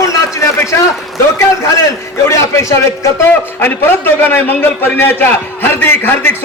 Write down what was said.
नाचण्यापेक्षा डोक्यात घालेल एवढी अपेक्षा व्यक्त करतो आणि परत दोघांना मंगल परिणयाच्या हार्दिक हार्दिक.